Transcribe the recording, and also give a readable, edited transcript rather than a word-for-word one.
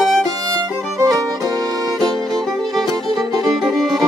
(no speech)